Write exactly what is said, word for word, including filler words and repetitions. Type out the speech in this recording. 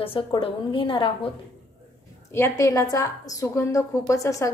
असं कडवून घेणार आहोत. या तेलाचा सुगंध खूपच असा.